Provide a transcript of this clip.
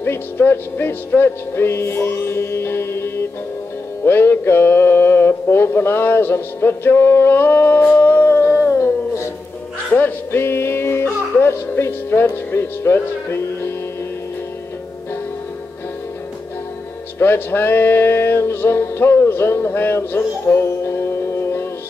Feet, stretch feet, stretch feet. Wake up, open eyes and stretch your arms. Stretch feet, stretch feet, stretch feet, stretch feet. Stretch hands and toes and hands and toes.